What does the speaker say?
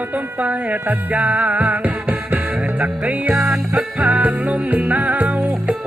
ต้องไปตัดยาง จักรยานพัดผ่านลมหนาว